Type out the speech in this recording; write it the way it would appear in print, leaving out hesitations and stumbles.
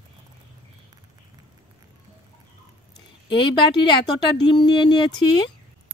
এই বাটির এতটা ডিম নিয়ে নিয়েছি।